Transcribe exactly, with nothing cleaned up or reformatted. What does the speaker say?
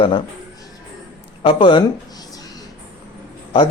आपण.